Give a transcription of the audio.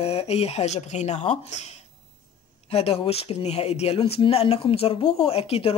اي حاجة بغيناها. هذا هو الشكل النهائي ديالو. نتمنى انكم تجربوه، أكيد.